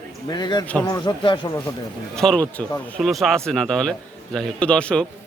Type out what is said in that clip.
মিনিকেট 1500 থেকে 1600 টাকা পর্যন্ত। সর্বোচ্চ 1600 আছে না তাহলে? যাই হোক দর্শক।